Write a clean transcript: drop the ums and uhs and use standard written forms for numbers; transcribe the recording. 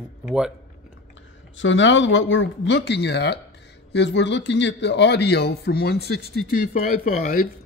What? So now what we're looking at is we're looking at the audio from 162.55.